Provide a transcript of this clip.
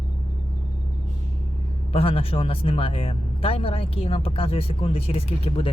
Погано, що у нас немає таймера, який нам показує секунди, через скільки буде.